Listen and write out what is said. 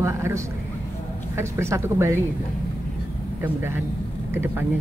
Harus bersatu kembali. Mudah-mudahan kedepannya.